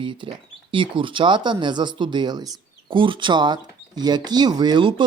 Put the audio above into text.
І курчата не застудились. Курчат, які вилупили.